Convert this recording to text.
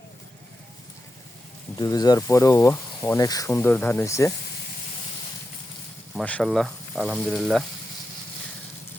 ডুবে যাওয়ার পরেও অনেক সুন্দর ধান হয়েছে, মাশাআল্লাহ, আলহামদুলিল্লাহ।